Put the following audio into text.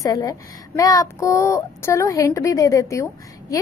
Cell है। मैं आपको चलो हिंट भी दे देती हूँ। ये।